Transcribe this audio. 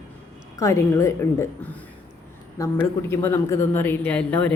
കാര്യങ്ങൾ ഉണ്ട്. നമ്മൾ കുടിക്കുമ്പോൾ നമുക്കിതൊന്നും അറിയില്ല, എല്ലാം ഒരേ.